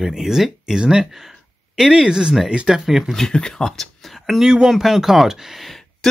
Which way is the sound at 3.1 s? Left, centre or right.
Centre.